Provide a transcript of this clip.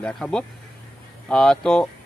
দেখাবো। তো।